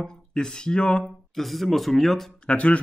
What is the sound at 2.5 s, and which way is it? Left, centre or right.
Speech, left.